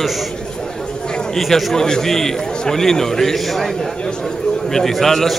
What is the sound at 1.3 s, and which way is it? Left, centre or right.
A man's voice, centre.